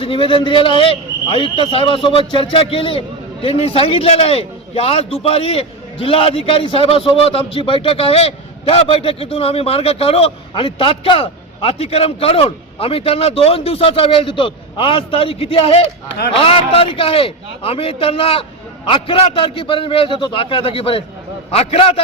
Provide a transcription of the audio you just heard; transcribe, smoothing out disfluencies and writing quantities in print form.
निवेदन दिलेलं आहे. आयुक्त साहेबासोबत चर्चा केली, त्यांनी सांगितलेलं आहे की आज दुपारी जिल्हाधिकारी साहेबासोबत आमची बैठक आहे, त्या बैठकीतून आम्ही मार्ग काढू आणि तात्काळ अतिक्रम काढून आम्ही त्यांना 2 दिवसाचा वेळ देतो. आज तारीख किती आहे? 8 तारीख आहे. आम्ही त्यांना 11 तारखेपर्यंत वेळ देतो. 11 तारखेपर्यंत, 11.